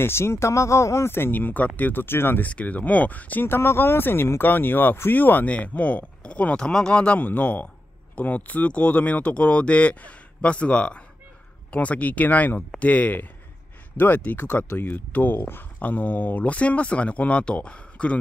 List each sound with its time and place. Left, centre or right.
0.0 s speech: left; by 18.2 s centre